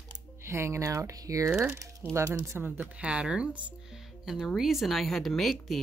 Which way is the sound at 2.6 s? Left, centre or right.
Right.